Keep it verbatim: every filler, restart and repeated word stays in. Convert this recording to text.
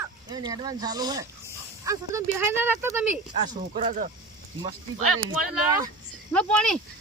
એ નેડવાન ચાલુ હે. આ છોકરા બિહાર ના રાખતા તમે. આ છોકરા તો મસ્તી કરે. પાણી લાવો. લો પાણી.